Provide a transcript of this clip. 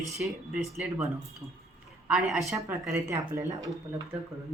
Bracelet बनवतो आणि अशा प्रकारे ते आपल्याला उपलब्ध करून.